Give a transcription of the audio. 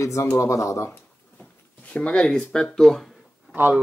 Utilizzando la patata, che magari rispetto al